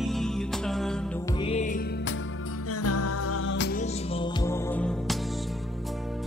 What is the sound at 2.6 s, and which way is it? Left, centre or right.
Music, left.